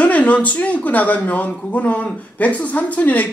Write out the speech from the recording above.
전에는 추종 입고 나가면 그거는 백수 3천이나.